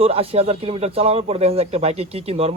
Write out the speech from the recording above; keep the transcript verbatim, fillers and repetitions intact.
আশি হাজার কিলোমিটার চালানোর পর দেখা যায় একটা বাইকে কি কি নর্মাল।